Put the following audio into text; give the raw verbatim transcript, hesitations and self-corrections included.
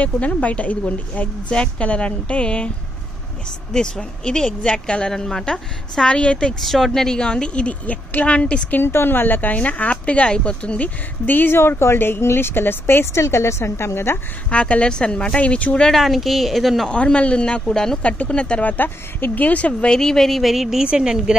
కూడా బయట ఇదిగోండి ఎగ్జాక్ట్ కలర్ అంటే yes this one, ఇది ఎగ్జాక్ట్ కలర్ అనమాట. శారీ అయితే ఎక్స్ట్రాడినరీగా ఉంది. ఇది ఎట్లాంటి స్కిన్ టోన్ వాళ్ళకైనా యాప్ట్గా అయిపోతుంది. These are called English colours, pastel colours అంటాం కదా, ఆ కలర్స్ అనమాట. ఇవి చూడడానికి ఏదో నార్మల్ ఉన్నా కూడాను కట్టుకున్న తర్వాత it gives a very very very decent and.